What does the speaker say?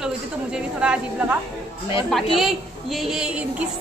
हो गई थी, तो मुझे भी थोड़ा अजीब लगा। और बाकी ये इनकी।